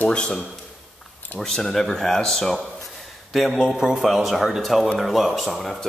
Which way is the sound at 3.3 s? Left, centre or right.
Centre.